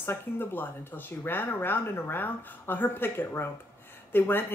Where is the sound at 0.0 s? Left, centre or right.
Left.